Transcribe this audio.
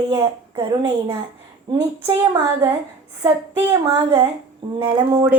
கருணையினால் நிச்சயமாக சத்தியமாக நலமோடு.